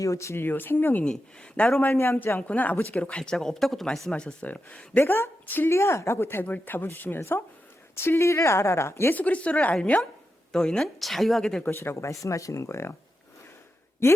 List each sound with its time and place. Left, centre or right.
0.0 s speech: left
0.4 s speech: left
1.0 s a woman's voice: centre
1.9 s speech: left; by 3.3 s centre
3.3 s speech: centre
4.1 s a woman's voice: centre
4.9 s speech: left
5.7 s speech: left
9.1 s a woman's voice: left; by 11.6 s centre
11.6 s speech: left
14.0 s speech: left